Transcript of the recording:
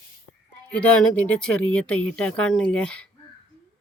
ഇതാണ് ഇതിന്റെ ചെറിയ തൈ കേട്ടോ, കാണുന്നില്ലേ?